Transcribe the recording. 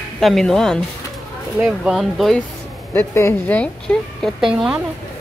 Tá minuando? Tô levando dois detergentes que tem lá, né?